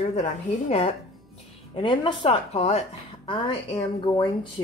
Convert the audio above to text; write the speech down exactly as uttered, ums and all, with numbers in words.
That I'm heating up, and in my stock pot, I am going to